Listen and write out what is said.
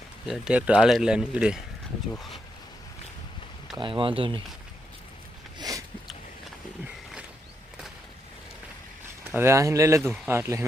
Tractor હાલે એટલે નીકળે. જો, કાંઈ વાંધો નહીં. હવે અહીં લઈ લેતું. હા, એટલે.